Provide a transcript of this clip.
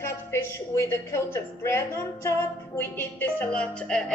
Codfish with a coat of bread on top. We eat this a lot.